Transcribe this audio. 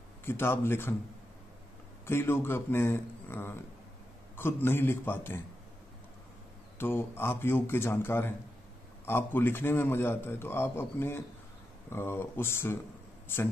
किताब लेखन, कई लोग अपने खुद नहीं लिख पाते हैं, तो आप योग के जानकार हैं, आपको लिखने में मजा आता है, तो आप अपने उस।